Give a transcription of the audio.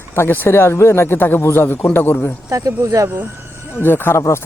তাকে ছেড়ে আসবে নাকি তাকে বোঝাবে, কোনটা করবে? তাকে বোঝাবো। যে খারাপ রাস্তা।